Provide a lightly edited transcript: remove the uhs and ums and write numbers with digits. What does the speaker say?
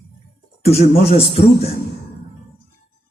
Którzy może z trudem.